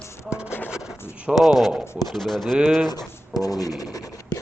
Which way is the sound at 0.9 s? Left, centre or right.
Left.